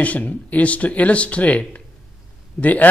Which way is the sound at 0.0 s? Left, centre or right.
Left.